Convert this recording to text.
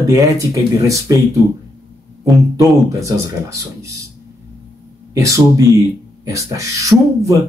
De ética e de respeito com todas as relações. É sob esta chuva.